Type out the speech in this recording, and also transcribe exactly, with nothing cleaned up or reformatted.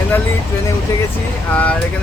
Finally ট্রেনে উঠে গেছি, আর এখানে।